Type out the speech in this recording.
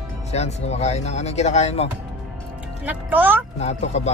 Si Hans kumakain ng anong kinakain mo? Natto? Natto ka ba?